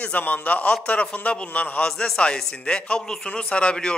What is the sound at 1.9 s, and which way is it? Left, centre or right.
A man's voice, centre.